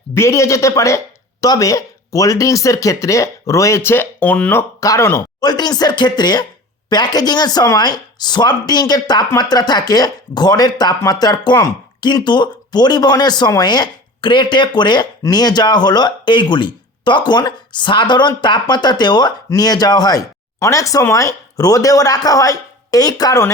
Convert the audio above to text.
বেরিয়ে যেতে পারে। তবে কোল্ড ড্রিঙ্কসের ক্ষেত্রে রয়েছে অন্য কারণও। কোল্ড ড্রিঙ্কসের ক্ষেত্রে প্যাকেজিংয়ের সময় সফট ড্রিঙ্কের তাপমাত্রা থাকে ঘরের তাপমাত্রার কম, কিন্তু পরিবহনের সময়ে ক্রেটে করে নিয়ে যাওয়া হলো এইগুলি, তখন সাধারণ তাপমাত্রাতেও নিয়ে যাওয়া হয়। অনেক সময় রোদেও রাখা হয়। এই কারণে।